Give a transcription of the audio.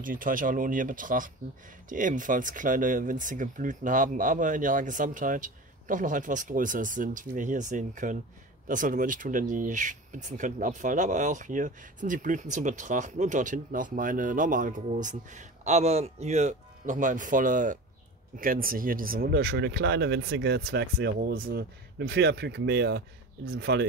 Die Teichaloen hier betrachten, die ebenfalls kleine winzige Blüten haben, aber in ihrer Gesamtheit doch noch etwas größer sind, wie wir hier sehen können. Das sollte man nicht tun, denn die Spitzen könnten abfallen, aber auch hier sind die Blüten zu betrachten und dort hinten auch meine normal großen. Aber hier nochmal in voller Gänze hier diese wunderschöne kleine winzige Zwergseerose, Nymphaea pygmaea, in diesem Falle.